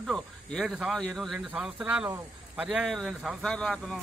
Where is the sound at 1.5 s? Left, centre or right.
Centre.